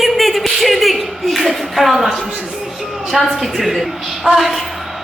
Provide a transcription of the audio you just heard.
Dedi, bitirdik. İyi ki de Türk kanalını açmışız. Şans getirdi. Ay.